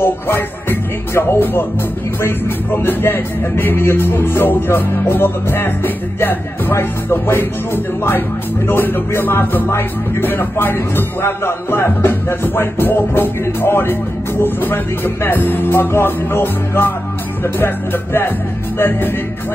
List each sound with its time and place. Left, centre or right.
0.0 s music: left
2.2 s speech: left